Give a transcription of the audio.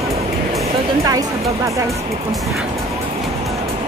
So, doon tayo sa baba guys pupunta.